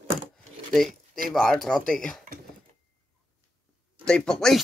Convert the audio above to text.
Die Waltraud, die bricht.